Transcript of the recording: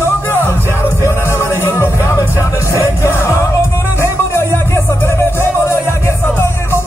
남자로 태어난 나만의 행복감을 찾는 생각. 오늘은 해버려야겠어. 그래 해버려야겠어. 너희들.